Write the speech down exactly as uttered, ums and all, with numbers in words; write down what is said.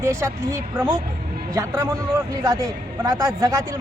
देशातली ही प्रमुख यात्रा म्हणून ओळखली जाते, पण आता जगातील.